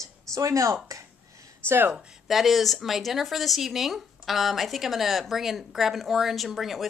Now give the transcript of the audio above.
Soy milk. So that is my dinner for this evening. I think I'm going to grab an orange and bring it with.